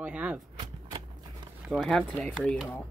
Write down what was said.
I have today for you all.